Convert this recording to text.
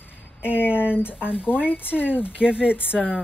And I'm going to give it some